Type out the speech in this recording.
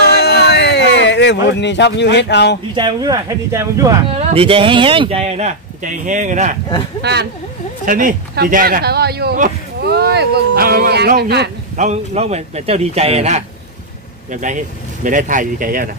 ย เอ้ย บุญนี่ชอบอยู่เฮ็ดเอา ดีใจบ่อยู่อะ ให้ดีใจบ่อยู่อะ ดีใจแฮงๆ ดีใจนะ ดีใจแฮงนะ ผ่าน ฉันนี่ดีใจนะ ข่อยว่าอยู่ โอ้ย เบิ่ง เอา ลองอยู่ ลองแบบเจ้าดีใจนะ แบบใด แบบใดถ่ายดีใจเจ้านะ